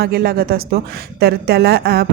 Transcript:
मागे लागत असतो. तर त्याला.